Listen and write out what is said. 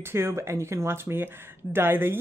YouTube, and you can watch me dye the